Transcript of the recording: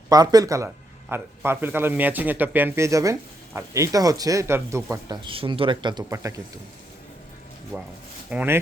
Purple colour, আর purple colour matching একটা pant পেয়ে যাবেন। আর এইটা হচ্ছে এটার দোপাট্টা, সুন্দর একটা দোপাট্টা কিন্তু, ওয়াও, অনেক।